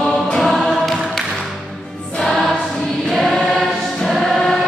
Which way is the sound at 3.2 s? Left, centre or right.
Centre.